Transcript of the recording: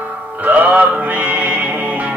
Love me.